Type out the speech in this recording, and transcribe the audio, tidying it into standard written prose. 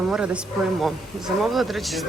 Море десь поїмо. Замовила, до речі,